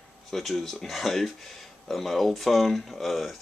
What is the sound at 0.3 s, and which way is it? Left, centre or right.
Speech, centre.